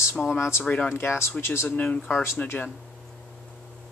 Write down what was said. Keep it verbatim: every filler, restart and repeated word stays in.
Small amounts of radon gas, which is a known carcinogen.